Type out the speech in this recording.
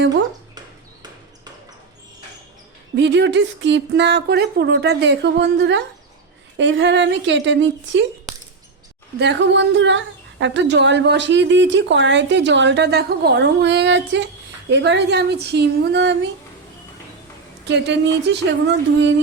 নেব। ভিডিওটি স্কিপ না করে পুরোটা দেখো বন্ধুরা। এইভাবে আমি কেটে নিচ্ছি। দেখো বন্ধুরা, একটা জল বসিয়ে দিয়েছি কড়াইতে, জলটা দেখো গরম হয়ে গেছে। এবারে যে আমি ছিমগুলো আমি কেটে নিয়েছি সেগুলো ধুয়ে।